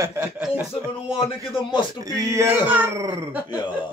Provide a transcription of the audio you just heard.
071 ke the masterpiece. Yeah.